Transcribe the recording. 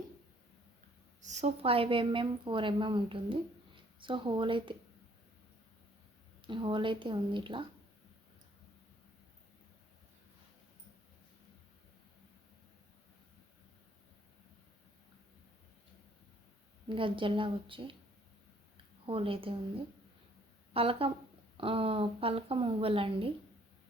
So 5 mm 4 mm ఉంటుంది. So whole అయితే ఉంది ఇట్లా. గజ్జల్లాగా వచ్చి హోల్ అయితే ఉంది. పలక మూవల్ అండి.